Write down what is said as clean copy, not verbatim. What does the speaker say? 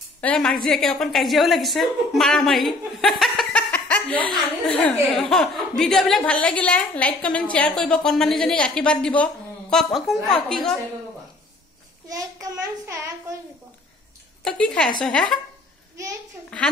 এই মাক জীয়েকে অকণ কাজিয়াও লাগিছে, মাৰা মাৰি। ভিডিঅ'বিলাক ভাল লাগিলে like, comment, share কৰিব, কণমানিজনীক আশীৰ্বাদ দিব। কওক, কোন কওক, কি কওক? Like, comment, share কৰিব। তই কি খাই আছ হে?